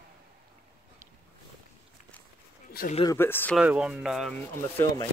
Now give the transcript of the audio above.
It's a little bit slow on the filming.